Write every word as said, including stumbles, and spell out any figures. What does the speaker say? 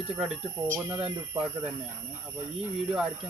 Credit പോകുന്നത് എന്റെ ഉപ്പാക്ക് തന്നെയാണ്. അപ്പോൾ ഈ വീഡിയോ ആർക്കും.